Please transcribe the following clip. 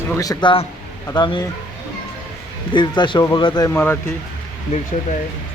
बघू शकता, आता आम्ही दीडचा शो बघत आहे, मराठी दीडशेत आहे.